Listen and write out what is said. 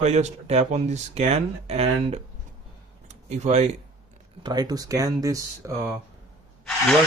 I just tap on this scan and if I try to scan this QR